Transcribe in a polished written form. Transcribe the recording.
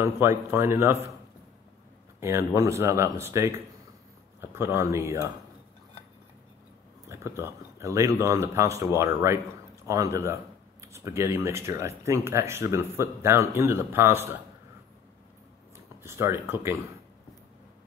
Quite fine enough, and one was not that mistake. I put on the I ladled on the pasta water right onto the spaghetti mixture. I think that should have been flipped down into the pasta to start it cooking.